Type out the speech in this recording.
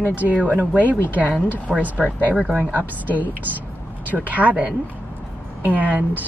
Gonna do an away weekend for his birthday. We're going upstate to a cabin and